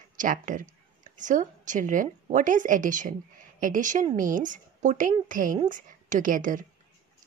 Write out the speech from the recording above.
chapter. So children, what is addition? Addition means putting things together.